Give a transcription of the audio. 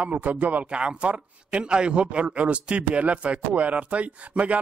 Maamulka gobolka Canfar in ay hub culculus TPLF ay ku weerartay.